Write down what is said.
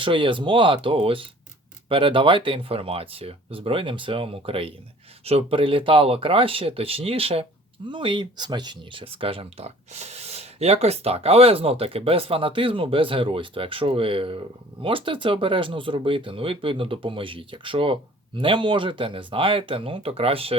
Якщо є змога, то ось передавайте інформацію Збройним силам України, щоб прилітало краще, точніше, ну і смачніше, скажімо так. Якось так. Але знов таки, без фанатизму, без геройства. Якщо ви можете це обережно зробити, ну, відповідно, допоможіть. Якщо не можете, не знаєте, ну то краще.